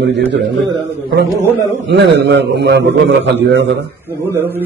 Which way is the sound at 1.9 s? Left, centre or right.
Right.